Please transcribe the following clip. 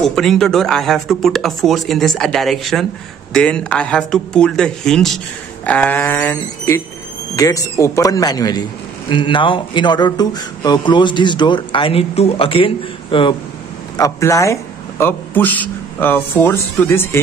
Opening the door, I have to put a force in this direction, then I have to pull the hinge and it gets open manually. Now in order to close this door, I need to again apply a push force to this hinge.